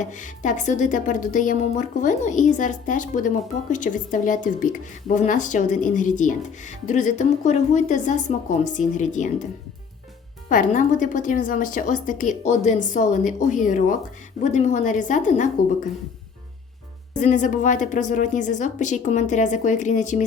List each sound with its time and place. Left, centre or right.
0.0 s a woman's voice: left
10.5 s a woman's voice: left
17.2 s a woman's voice: left